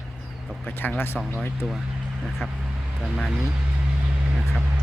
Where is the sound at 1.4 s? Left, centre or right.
Centre.